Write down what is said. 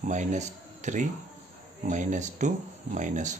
-3 -2 -.